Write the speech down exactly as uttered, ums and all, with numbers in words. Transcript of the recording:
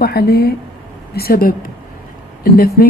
عليه لسبب إن اثنين.